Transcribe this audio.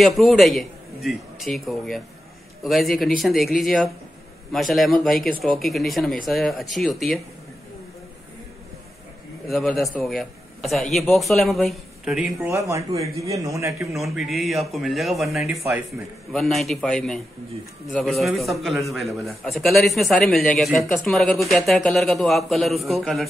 Approved है ये? जी। ठीक हो गया। तो गाइस ये कंडीशन देख लीजिए आप, माशाल्लाह अहमद भाई के स्टॉक की कंडीशन हमेशा अच्छी होती है, जबरदस्त हो गया। अच्छा ये बॉक्स वाला अहमद भाई? 13 प्रो है, 128 GB है, non active non PDA, ये आपको मिल जाएगा 195 में। 195 में। जी। जबरदस्त। इसमें भी सब कलर्स अवेलेबल है। अच्छा कलर इसमें सारे मिल जाएंगे। कस्टमर अगर कोई कहता है कलर का तो आप कलर उसको कलर।